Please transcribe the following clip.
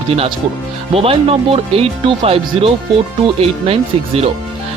Dinajpur. Mobile number 8250428960।